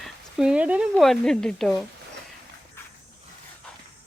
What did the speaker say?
സ്പീഡിലും പോരുന്നുണ്ട് കേട്ടോ.